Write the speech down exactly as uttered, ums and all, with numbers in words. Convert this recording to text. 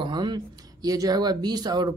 हम ये जो है वह बीस और।